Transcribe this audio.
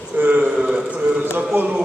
Закону.